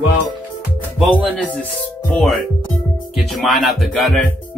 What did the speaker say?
Well, bowling is a sport. Get your mind out the gutter.